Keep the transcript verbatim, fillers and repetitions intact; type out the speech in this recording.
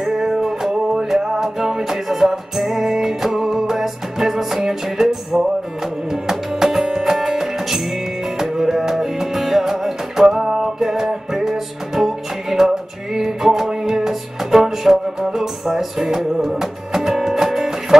Teu olhar não me diz exato quem tu és, mesmo assim eu te devoro. Te devoraria qualquer preço, porque te ignoro, te conheço. Quando chove ou quando faz frio.